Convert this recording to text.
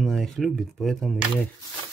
Она их любит, поэтому я их